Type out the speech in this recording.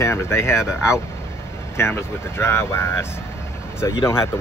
Cameras. They have the out cameras with the drive wires, so you don't have to.